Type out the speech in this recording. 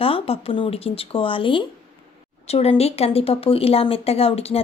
పప్పును ఉడికించుకోవాలి. చూడండి, కందిపప్పు ఇలా మెత్తగా ఉడికిన